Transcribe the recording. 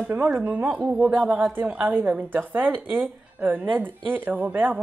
Simplement le moment où Robert Baratheon arrive à Winterfell et Ned et Robert vont